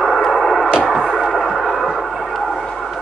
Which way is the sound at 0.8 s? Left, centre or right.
Centre.